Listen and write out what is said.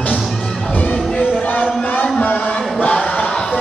I can't get her out of my mind.